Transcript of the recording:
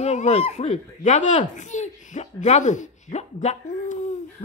Wait, please. Gabby! Gabby! Gabby!